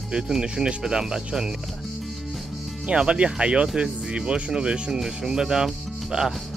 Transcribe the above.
بهتون نشونش بدم بچه‌ها. این اول یه حیاط زیباشون رو بهشون نشون بدم. به.